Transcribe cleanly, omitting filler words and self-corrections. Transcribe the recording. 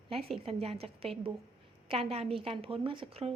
และเสียงสัญญาณจากเฟซบุ๊กกานดามีการโพสต์เมื่อสักครู่